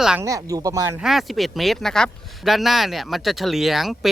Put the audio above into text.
หลังเนี่ยอยู่ประมาณ 51 เมตรนะครับ ด้านหน้าเนี่ยมันจะเฉลียงเป็